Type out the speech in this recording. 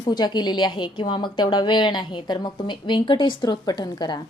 पूजा केलेली आहे किंवा मग तेवढा वेळ नाही तर मग तुम्ही व्यंकटेश स्तोत्र पठण करा.